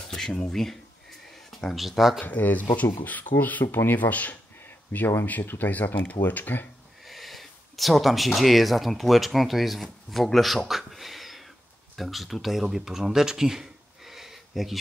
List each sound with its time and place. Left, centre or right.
0.1 s speech: centre
2.2 s speech: left
3.7 s speech: left
4.0 s speech: left
7.1 s speech: centre